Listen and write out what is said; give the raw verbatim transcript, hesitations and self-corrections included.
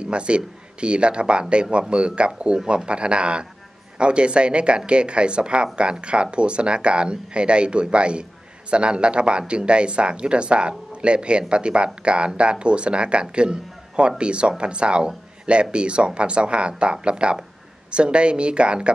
ມະສິດທີ່ລັດຖະບານໄດ້ຮ່ວມມືກັບຄູ່ຮ່ວມພັດທະນາ ເອົາໃຈໃສ່ໃນການແກ້ໄຂສະພາບການຂາດໂພຊະນາການໃຫ້ໄດ້ໂດຍໄວ ສະນັ້ນລັດຖະບານຈຶ່ງໄດ້ສ້າງຍຸດທະສາດ ແລະແຜນປະຕິບັດການດ້ານໂພຊະນາການຂຶ້ນຮອດປີ ສອງພັນຊາວ ແລະປີ ສອງພັນຊາວຫ້າ ຕາມລຳດັບ ເຊິ່ງໄດ້ມີການກຳ